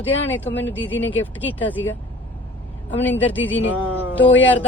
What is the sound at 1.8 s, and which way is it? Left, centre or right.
Speech, left.